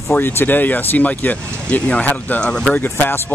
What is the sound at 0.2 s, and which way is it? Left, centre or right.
Speech, left.